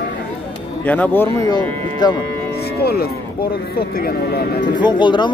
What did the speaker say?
Yana bormi yo bittami? Shu qo'lli bor edi, sotdik ana ularni. Telefon qoldiramiz.